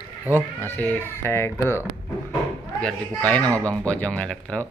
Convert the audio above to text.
Oh, masih segel. Biar dibukain sama Bang Bojong Elektro.